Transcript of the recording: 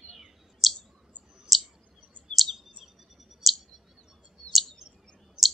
(no speech)